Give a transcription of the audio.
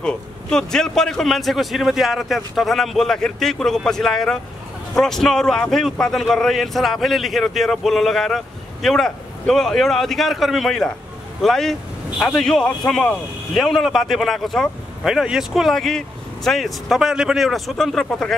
त्यो जेल परेको मान्छेको श्रीमती आएर त्यहाँ तथानाम बोल्दाखेरि त्यही कुरोको पछि लागेर प्रश्नहरू आफै उत्पादन गरेर एन्सर आफैले लेखेर दिएर बोल्न लगाएर एउटा अधिकारकर्मी महिलालाई आज यो हदसम्म ल्याउनलाई बाध्य बनाएको छ हैन। यसको लागि चाहिँ तपाईहरुले पनि एउटा स्वतन्त्र पत्रकार।